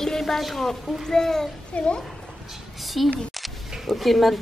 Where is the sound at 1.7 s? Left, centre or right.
Left.